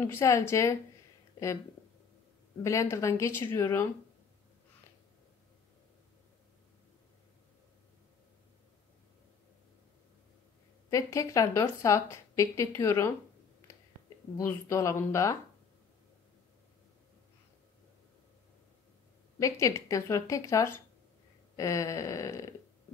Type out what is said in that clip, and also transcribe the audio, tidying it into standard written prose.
Güzelce blenderdan geçiriyorum. Ve tekrar 4 saat bekletiyorum buzdolabında. Bekledikten sonra tekrar